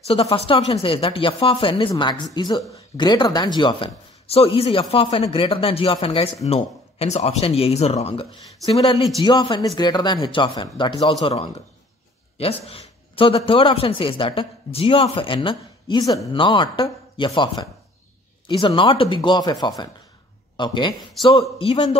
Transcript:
So the first option says that f of n is greater than g of n. So is f of n greater than g of n, guys? No. Hence option A is wrong. Similarly, g of n is greater than h of n. That is also wrong. Yes. So the third option says that g of n is not f of n, is not big O of f of n. Okay. So even though